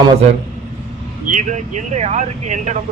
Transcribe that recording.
ஆமாம் சார். இது எந்த யாருக்கு எந்த.